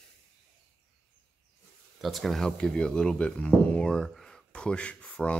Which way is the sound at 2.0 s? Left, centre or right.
Centre.